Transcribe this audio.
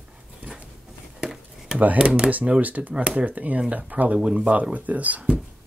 If I hadn't just noticed it right there at the end, I probably wouldn't bother with this.